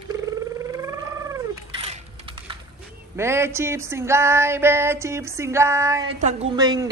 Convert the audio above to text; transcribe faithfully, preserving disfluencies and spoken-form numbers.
Bé chip xinh gái, bé chip xinh gái, thằng của mình.